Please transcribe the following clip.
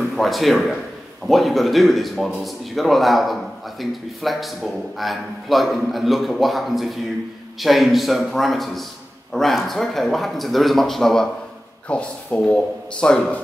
Criteria. And what you've got to do with these models is you've got to allow them, I think, to be flexible and plug in and look at what happens if you change certain parameters around. So, okay, what happens if there is a much lower cost for solar?